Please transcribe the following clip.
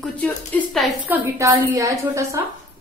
कुछ इस टाइप का गिटार लिया है छोटा सा।